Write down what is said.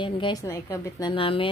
Ayan guys, naikabit na namin.